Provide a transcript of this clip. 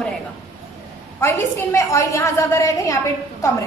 रहेगा। Oily skin में oil यहाँ ज्यादा रहेगा, यहाँ पे कम रहेगा।